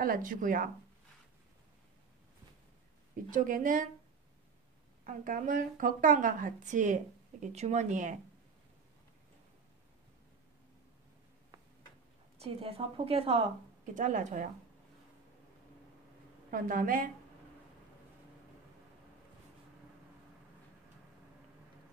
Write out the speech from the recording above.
잘라주고요. 위쪽에는 안감을 겉감과 같이 이렇게 주머니에 같이 대서 포개서 이렇게 잘라줘요. 그런 다음에.